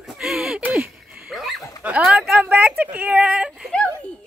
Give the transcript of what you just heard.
Oh, come back to Kira.